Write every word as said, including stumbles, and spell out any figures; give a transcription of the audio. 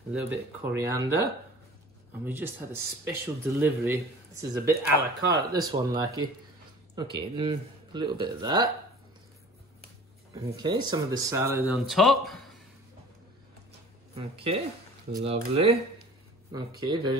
A little bit of coriander. And we just had a special delivery. This is a bit a la carte, this one, Lucky. Okay, mm, a little bit of that. Okay, some of the salad on top. Okay, lovely. Okay, very